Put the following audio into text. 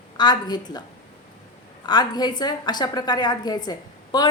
आत घेतलं, आत घ्यायचं आहे, अशा प्रकारे आत घ्यायचं आहे. पण.